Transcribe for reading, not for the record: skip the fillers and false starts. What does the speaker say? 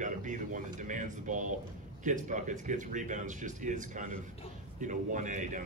Got to be the one that demands the ball, gets buckets, gets rebounds, just is kind of, 1A down.